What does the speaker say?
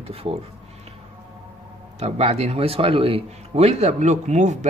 4. طب بعدين هو سؤاله إيه؟ Will the block move؟